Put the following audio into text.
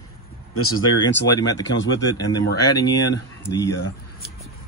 This is their insulating mat that comes with it, and then we're adding in the